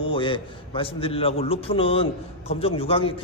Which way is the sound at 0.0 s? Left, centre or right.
Centre.